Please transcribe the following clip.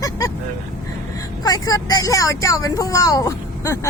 เออ ค่อยคิดได้แล้วเจ้าเป็นผู้เว้า